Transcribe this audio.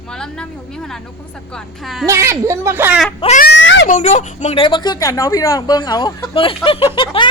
หมอลำน้ำหยกมีหัวหน้านกพงศกรค่ะ งานเห็นบ่ค่ะว้ายมองดูมองใดบ่คือกันเนาะพี่น้องเบิ่งเอาเบิ่ง